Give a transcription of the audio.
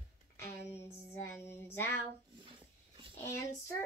And Zhao. And Sir.